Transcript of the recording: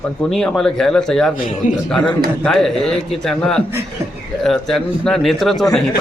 पण कोणी आम्हाला घ्यायला तयार नाही होतं. कारण काय आहे की त्यांना नेतृत्व नाही.